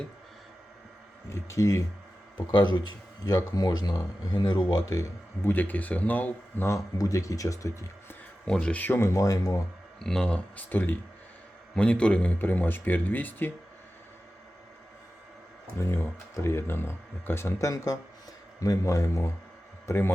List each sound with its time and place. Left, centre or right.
1.3 s speech: left
3.2 s speech: left
4.9 s speech: left
5.5 s speech: left
6.7 s speech: left
8.4 s speech: centre
9.0 s speech: left
10.0 s speech: centre; by 11.0 s left
11.7 s a man's voice: centre
15.8 s speech: left